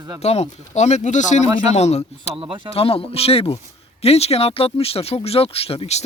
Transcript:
Tamam. Ahmet, bu da senin, bu dumanlı. Bu sallabaş abi. Tamam, şey bu. Gençken atlatmışlar. Çok güzel kuşlar. İkisi.